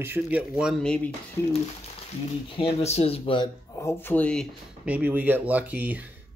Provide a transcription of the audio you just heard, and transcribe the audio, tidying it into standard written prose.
We should get one, maybe two UD canvases, but hopefully maybe we get lucky.